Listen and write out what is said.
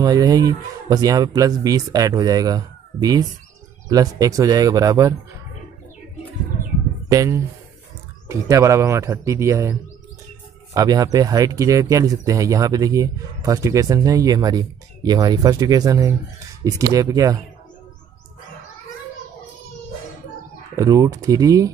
हमारी रहेगी, बस यहाँ पे प्लस 20 ऐड हो जाएगा, 20 प्लस एक्स हो जाएगा बराबर टेन थीटा बराबर हमारा 30 दिया है। अब यहाँ पे हाइट की जगह क्या लिख सकते हैं, यहाँ पे देखिए फर्स्ट इक्वेशन है, ये हमारी फर्स्ट इक्वेशन है, इसकी जगह पे क्या √3।